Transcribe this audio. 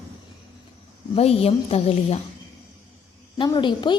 வையம் தகலியா. நம்மளுடைய பொய்.